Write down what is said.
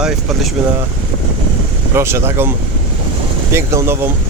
I wpadliśmy na, proszę, taką piękną nową